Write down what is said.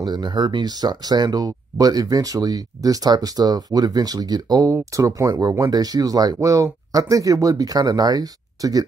and the Hermès sandals. But eventually, this type of stuff would eventually get old to the point where one day she was like, well, I think it would be kind of nice to get